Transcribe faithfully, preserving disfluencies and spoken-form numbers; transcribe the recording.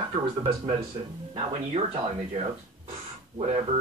Laughter was the best medicine. Not when you're telling the jokes. Whatever.